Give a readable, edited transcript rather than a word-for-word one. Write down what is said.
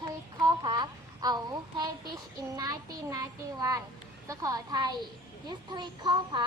Historical Park established in 1991. Sukhothai Historical Park.